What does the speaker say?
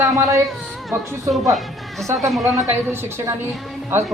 आम्हाला एक बक्षीस स्वरूपात, जसं आता मुलांना काहीतरी शिक्षकांनी आज.